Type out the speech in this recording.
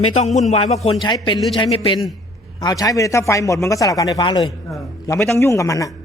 ไม่ต้องวุ่นวายว่าคนใช้เป็นหรือใช้ไม่เป็น เอาใช้ไปเลยถ้าไฟหมดมันก็สลับการไฟฟ้าเลย เราไม่ต้องยุ่งกับมันอะ